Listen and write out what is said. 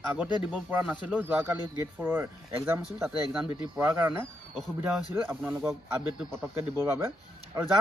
আগতে দিব পৰা নাছিলোঁ। যোৱাকালি গ্ৰেড 4ৰ এক্সাম আছিল, তাতে এক্সাম ডিউটি পৰাৰ কাৰণে অসুবিধা হৈছিল আপোনালোকক আপডেটটো পটককৈ দিবৰ বাবে। আৰু যাৰ।